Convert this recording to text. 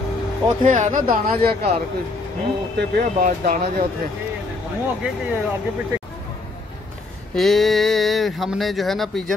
उत्थे है ना दाना जिहा घर कोई, उत्ते पिया दाना जिहा उत्थे। मुंह अगे पीछे। ये हमने जो है ना पिजन।